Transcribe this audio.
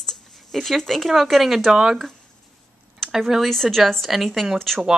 If you're thinking about getting a dog, I really suggest anything with Chihuahua.